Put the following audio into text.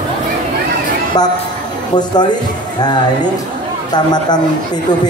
Pak Mustolih. Nah, ini tamatan P2B.